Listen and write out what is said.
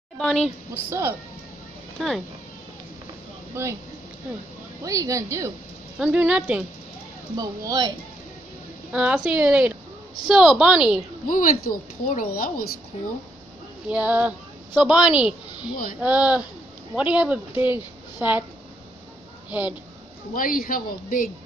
Hi, Bonnie. What's up? Hi. Bonnie. Hi. What are you gonna do? I'm doing nothing. But what? I'll see you later. So, Bonnie. We went through a portal. That was cool. Yeah. So, Bonnie. What? Why do you have a big, fat head? Why do you have a big